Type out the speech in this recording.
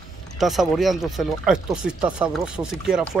Está saboreándoselo. Esto sí está sabroso, siquiera fue.